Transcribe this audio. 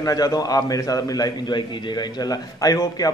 करना चाहता हूँ, आप मेरे साथ अपनी लाइफ एंजॉय कीजिएगा इंशाल्लाह। I hope कि आप।